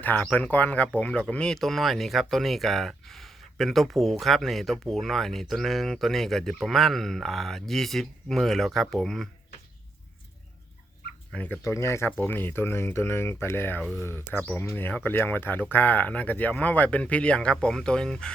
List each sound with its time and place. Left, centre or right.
0.0 s speech: centre
11.6 s speech: left
12.1 s speech: left